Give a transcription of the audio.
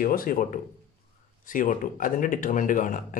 0 0 2 0 2, അതിന്റെ ഡിറ്റർമിനൻറ്റ് കാണുക.